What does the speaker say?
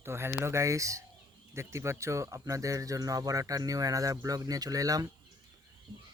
তো hello guys, দেখতে পাচ্ছ আপনাদের জন্য আবার একটা new another blog নিয়ে চলে এলাম।